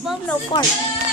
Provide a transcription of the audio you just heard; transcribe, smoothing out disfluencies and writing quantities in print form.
No fart.